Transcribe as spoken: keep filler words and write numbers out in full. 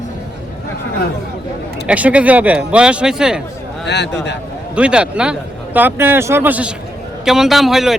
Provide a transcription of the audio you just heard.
একশো কেজি হবে। বয়স হয়েছে? হ্যাঁ, দুই দাঁত। দুই দাঁত না? তো আপনার সর্বশেষ কেমন দাম হইলো?